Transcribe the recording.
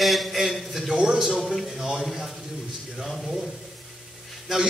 And the door is open, and all you have to do is get on board. Now,